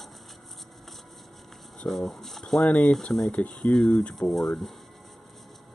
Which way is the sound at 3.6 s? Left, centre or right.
Centre.